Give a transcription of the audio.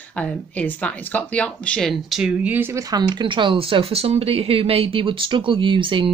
is that it's got the option to use it with hand controls. So for somebody who maybe would struggle using